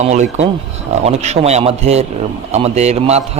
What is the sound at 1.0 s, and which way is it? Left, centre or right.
A man's voice, right.